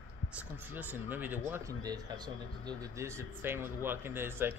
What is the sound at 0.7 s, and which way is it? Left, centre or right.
Speech, centre.